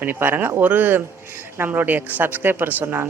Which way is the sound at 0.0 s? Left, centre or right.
Right.